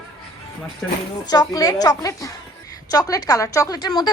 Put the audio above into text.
Master yellow, chocolate, chocolate, chocolate colour, চকলেটের মধ্যে।